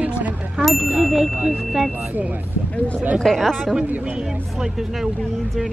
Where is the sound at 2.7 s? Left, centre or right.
Left.